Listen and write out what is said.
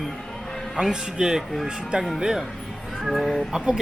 방식의 그 식당인데요. 밥볶이.